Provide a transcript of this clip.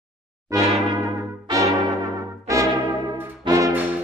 (no speech)